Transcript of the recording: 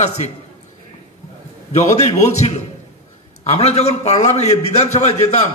Seat. Jagadish বলছিল, আমরা যখন পার্লামেন্ট বিধানসভায় যেতাম।